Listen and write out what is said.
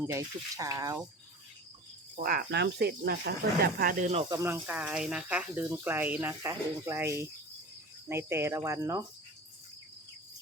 ใหญ่ทุกเช้า พออาบน้ำเสร็จนะคะ ก็จะพาเดินออกกำลังกายนะคะ เดินไกลนะคะ เดินไกล ในแต่ละวันเนาะ